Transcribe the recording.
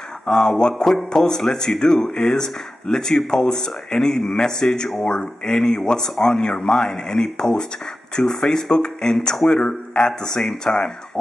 What QuickPost lets you do is lets you post any message or any what's on your mind, any post to Facebook and Twitter at the same time.